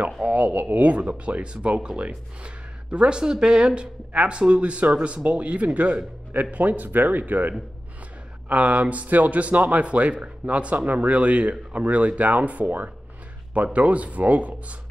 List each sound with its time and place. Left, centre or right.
0.0 s a man's voice: right
8.5 s speech: right